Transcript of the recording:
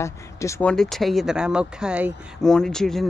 Just wanted to tell you that I'm okay. Wanted you to